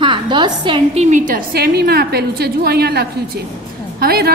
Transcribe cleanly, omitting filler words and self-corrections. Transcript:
હા, 10 સેન્ટીમીટર સેમીમાં આપેલું છે. જુઓ, અહીંયા લખ્યું છે. હવે.